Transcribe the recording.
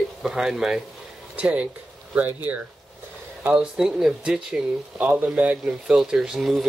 Behind my tank right here. I was thinking of ditching all the Magnum filters and moving.